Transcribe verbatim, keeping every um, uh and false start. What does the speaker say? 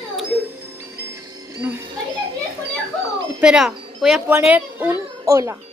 Espera, voy a poner un hola.